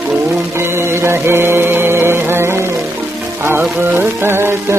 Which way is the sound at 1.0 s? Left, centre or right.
Right.